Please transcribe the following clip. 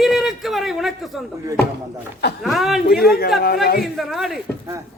இருக்கு வரை உனக்கு சொந்தம். நான் இறந்த பிறகு இந்த நாடு.